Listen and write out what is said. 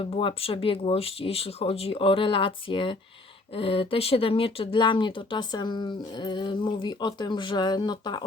Była przebiegłość, jeśli chodzi o relacje. Te siedem mieczy dla mnie to czasem mówi o tym, że no ta